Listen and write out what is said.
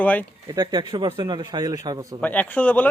ভাই? এটা একটা 100% মানে সাইকেলের সার বাচ্চা। ভাই 100 যে বলেন।